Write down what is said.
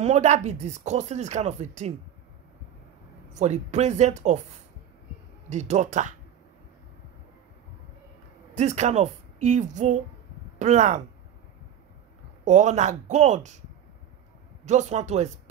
Mother be discussing this kind of a thing for the presence of the daughter? This kind of evil plan, or na God just want to expose.